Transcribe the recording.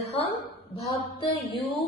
हम भक्त यू.